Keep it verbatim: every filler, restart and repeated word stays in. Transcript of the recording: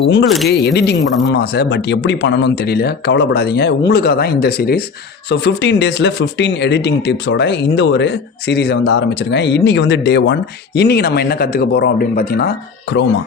உங்களுக்கு எடிட்டிங் பண்ணணும்னு ஆசை, பட் எப்படி பண்ணணும்னு தெரியல. கவலைப்படாதீங்க, உங்களுக்காக தான் இந்த series. So fifteen டேஸில் ஃபிஃப்டீன் எடிட்டிங் டிப்ஸோட இந்த ஒரு சீரீஸை வந்து ஆரம்பிச்சிருக்கேன். இன்றைக்கி வந்து டே ஒன். இன்றைக்கி நம்ம என்ன கற்றுக்க போகிறோம் அப்படின்னு பார்த்தீங்கன்னா, குரோமா.